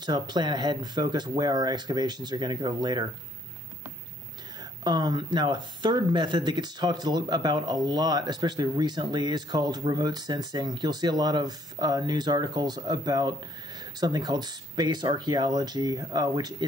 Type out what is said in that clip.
To plan ahead and focus where our excavations are going to go later. Now, a third method that gets talked about a lot, especially recently, is called remote sensing. You'll see a lot of news articles about something called space archaeology, which